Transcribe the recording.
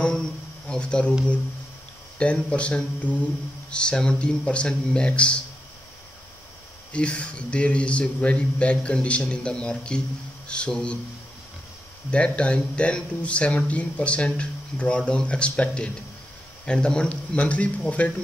Of the robot 10% to 17% max if there is a very bad condition in the market, so that time 10 to 17% drawdown expected. And the monthly profit.